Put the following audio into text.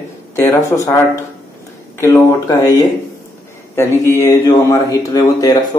1360 kilowatt का है ये, यानी कि ये जो हमारा हीटर है वो 1300।